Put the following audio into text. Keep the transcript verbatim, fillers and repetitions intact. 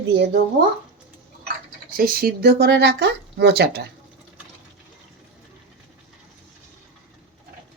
দিয়ে দেবো সেই সিদ্ধ করে রাখা মোচাটা।